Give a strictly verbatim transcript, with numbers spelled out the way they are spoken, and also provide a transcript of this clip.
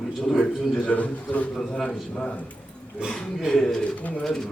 저도 웹툰 제작을 했었던 사람이지만 웹툰계의 통은.